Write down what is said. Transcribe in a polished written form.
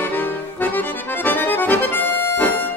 (no speech)